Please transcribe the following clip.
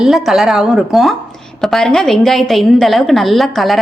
நல்ல கலராகவும் இருக்கும். இப்போ பாருங்கள், வெங்காயத்தை இந்த அளவுக்கு நல்லா கலராக.